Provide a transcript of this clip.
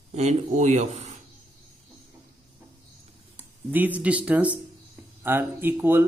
And OF. These distance are equal.